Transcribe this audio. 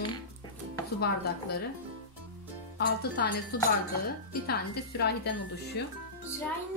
Su bardakları. 6 tane su bardağı, bir tane de sürahiden oluşuyor. Sürahinin.